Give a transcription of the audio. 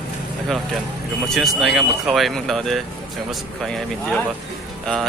Ako naken. Gimikchin sinaenga mikka waiming da·ode. Chingba sinkuenga Mendioba.